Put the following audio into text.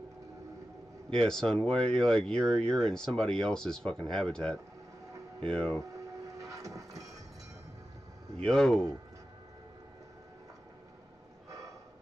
Yeah, son, where you're like you're in somebody else's fucking habitat. You know. Yo.